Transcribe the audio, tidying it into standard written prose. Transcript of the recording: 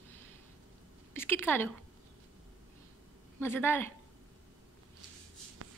Biscuit खा रहे हो? मज़ेदार है।